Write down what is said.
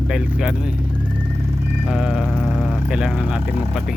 Dahil ano eh, kailangan natin magpatingin.